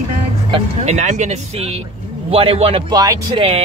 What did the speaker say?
And I'm gonna see what I want to buy today.